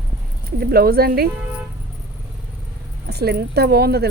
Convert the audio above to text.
ఇది బ్లౌజ్ అండి. అసలు ఎంత బాగుందో.